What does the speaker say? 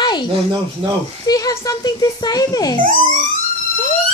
No, no, no. Do you have something to say there?